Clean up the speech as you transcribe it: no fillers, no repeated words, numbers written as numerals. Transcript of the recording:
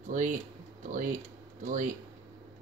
Delete, delete, delete.